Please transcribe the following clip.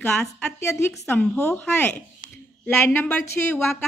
विकास अत्यधिक संभव है। लाइन नंबर 6, वह।